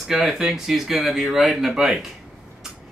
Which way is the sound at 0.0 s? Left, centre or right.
Centre.